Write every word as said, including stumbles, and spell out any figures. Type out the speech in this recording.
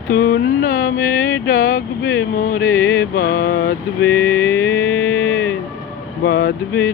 নতুন নামে ডাকবে মোরে, বাঁধবে বাঁধবে।